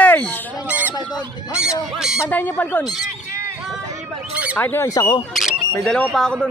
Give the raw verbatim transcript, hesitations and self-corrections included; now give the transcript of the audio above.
Bantayan niyo Falcon. Ah, ito yung isa ko. May dalawa pa ako doon.